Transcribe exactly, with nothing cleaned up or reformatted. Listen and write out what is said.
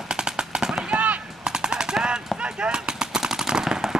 What do you got? Second! Second!